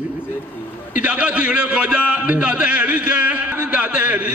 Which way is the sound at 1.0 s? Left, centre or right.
Right.